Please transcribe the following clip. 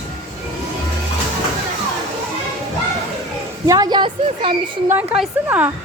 Ya gelsene sen bir şundan kaysana.